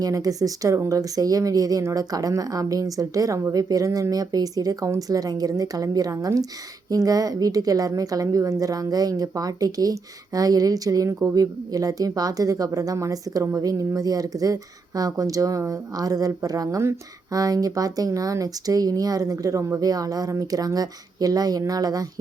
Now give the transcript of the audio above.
எனக்கு சிஸ்டர், உங்களுக்கு செய்ய வேண்டியது என்னோட கடமை அப்படின்னு சொல்லிட்டு ரொம்பவே பெருந்தன்மையாக பேசிட்டு கவுன்சிலர் அங்கேருந்து கிளம்பிடுறாங்க. இங்கே வீட்டுக்கு எல்லாருமே கிளம்பி வந்துடுறாங்க. இங்கே பாட்டிக்கு எழில் செழியன் கோபி எல்லாத்தையும் பார்த்ததுக்கப்புறம் தான் மனசுக்கு ரொம்பவே நிம்மதியாக இருக்குது. கொஞ்சம் ஆறுதல் படுறாங்க. இங்கே பார்த்தீங்கன்னா நெக்ஸ்ட்டு இனியா இருந்துக்கிட்டு ரொம்பவே அழ ஆரம்பிக்கிறாங்க. எல்லாம் என்னால் தான்.